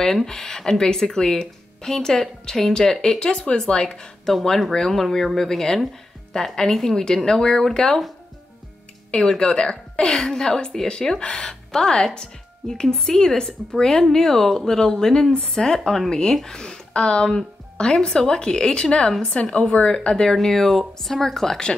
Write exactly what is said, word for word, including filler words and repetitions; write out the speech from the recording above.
In and basically paint it, change it. It just was like the one room when we were moving in that anything we didn't know where it would go, it would go there. And that was the issue. But you can see this brand new little linen set on me. Um, I am so lucky. H and M sent over their new summer collection.